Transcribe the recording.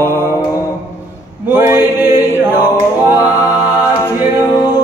每日予我唱。